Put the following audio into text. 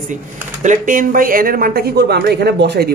তাহলে 10 by N এর মানটা কি করবো আমরা এখানে বসাই দিব।